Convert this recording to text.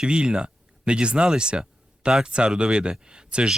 Вільна. Не дізналися? Так, царю Давиде, це.